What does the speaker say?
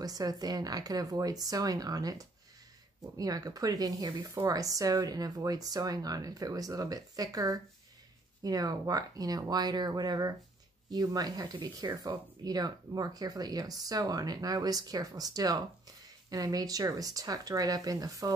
Was so thin, I could avoid sewing on it. You know, I could put it in here before I sewed and avoid sewing on it. If it was a little bit thicker, you know, wider or whatever, you might have to be careful. You don't, more careful that you don't sew on it. And I was careful still, and I made sure it was tucked right up in the fold.